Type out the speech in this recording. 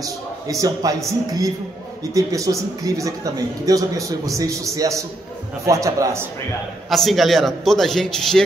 Esse é um país incrível e tem pessoas incríveis aqui também. Que Deus abençoe vocês, sucesso, um forte abraço. Obrigado. Assim, galera, toda a gente chega.